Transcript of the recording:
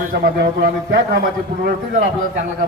माध्यमातून आणि त्या कामाची पुनरावृत्ती जर आपल्याला चांगलं काम.